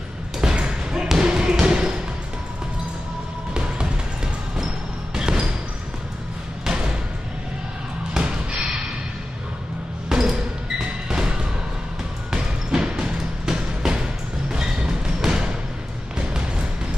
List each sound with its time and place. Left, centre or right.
0.4 s a sound: right
1.0 s basketball bounce: centre
3.5 s music: right
5.1 s basketball bounce: centre
6.6 s music: centre
8.2 s basketball bounce: right
10.0 s music: centre
12.3 s music: centre